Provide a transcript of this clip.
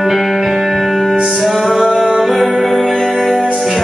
Summer is.